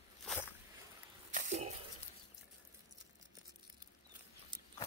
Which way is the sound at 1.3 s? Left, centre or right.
Centre.